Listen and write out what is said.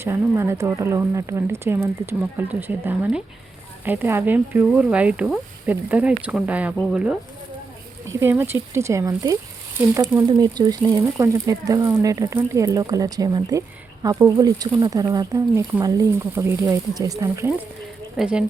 మన తోటలో ఉన్నటువంటి చేమంతి మొక్కలు చూసేద్దామని. అయితే అవేం ప్యూర్ వైట్, పెద్దగా ఇచ్చుకుంటాయి ఆ పువ్వులు. ఇవేమో చిట్టి చేమంతి. ఇంతకుముందు మీరు చూసిన ఏమో కొంచెం పెద్దగా ఉండేటటువంటి ఎల్లో కలర్ చేమంతి. ఆ పువ్వులు ఇచ్చుకున్న తర్వాత మీకు మళ్ళీ ఇంకొక వీడియో అయితే చేస్తాను ఫ్రెండ్స్. ప్రజెంట్.